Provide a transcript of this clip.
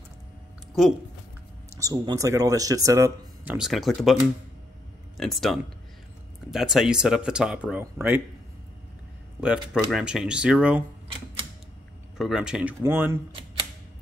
Cool. So once I got all that shit set up, I'm just gonna click the button and it's done. That's how you set up the top row, right? Left, program change 0, program change 1.